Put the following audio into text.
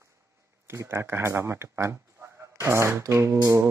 Kita ke halaman depan. Untuk